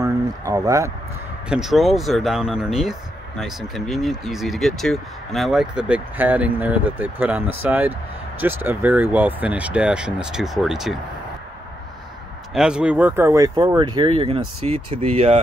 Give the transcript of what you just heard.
All that. Controls are down underneath, nice and convenient, easy to get to, and I like the big padding there that they put on the side. Just a very well finished dash in this 242. As we work our way forward here, you're going to see to the